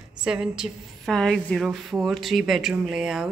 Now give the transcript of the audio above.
7504, 3-bedroom layout.